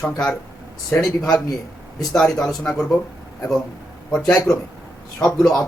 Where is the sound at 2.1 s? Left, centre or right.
Centre.